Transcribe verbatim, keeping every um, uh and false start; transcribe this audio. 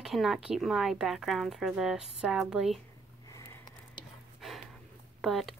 I cannot keep my background for this, sadly. But